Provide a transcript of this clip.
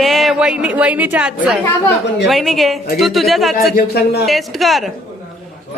हे वहिनी, वहिनीच्या हातचं. वहिनी घे तू, तुझ्याच हातचं टेस्ट कर.